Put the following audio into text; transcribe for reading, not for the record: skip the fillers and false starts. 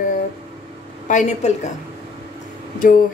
Pineapple का जो।